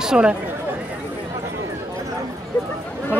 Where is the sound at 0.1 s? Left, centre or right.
Centre.